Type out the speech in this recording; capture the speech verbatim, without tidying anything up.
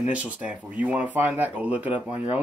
Initials stand for. You wanna find that, go look it up on your own.